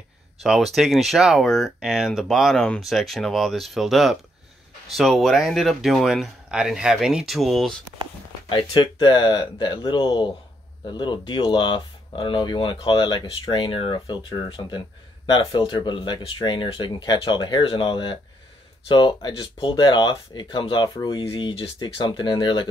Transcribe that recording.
So I was taking a shower and the bottom section of all this filled up. So what I ended up doing, I didn't have any tools. I took that little deal off. I don't know if you want to call that like a strainer or a filter or something. Not a filter, but like a strainer so you can catch all the hairs and all that. So I just pulled that off. It comes off real easy. You just stick something in there like a